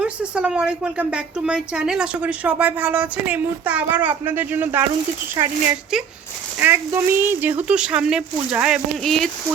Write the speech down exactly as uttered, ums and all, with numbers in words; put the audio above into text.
আসসালামু আলাইকুম, welcome back to my channel. আশা করি সবাই ভালো আছেন। এই মুহূর্তে আবারও আপনাদের জন্য দারুণ কিছু শাড়ি নিয়ে আসছি। একদমই যেহেতু সামনে পূজা এবং ঈদ।